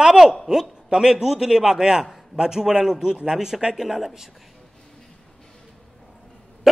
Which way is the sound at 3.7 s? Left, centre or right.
Centre.